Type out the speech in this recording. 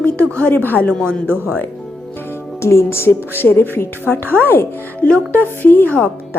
নিয়মিত ঘরে ভালো মন্দ হয়, ক্লিন শেপ সেরে ফিটফাট হয়, লোকটা ফ্রি হক।